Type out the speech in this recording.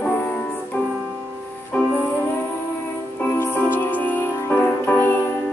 Is come. Let earth receive her King.